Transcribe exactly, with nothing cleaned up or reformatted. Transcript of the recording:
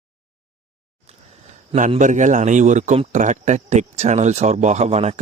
நண்பர்கள் அனைவருக்கும் tractor tech channel சார்பாக வணக்கம்.